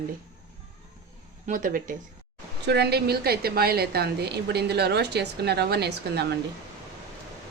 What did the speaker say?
మూత పెట్టేసి చూడండి, మిల్క్ అయితే బాయిల్ అవుతుంది. ఇప్పుడు ఇందులో రోస్ట్ చేసుకున్న రవ్వను వేసుకుందామండి.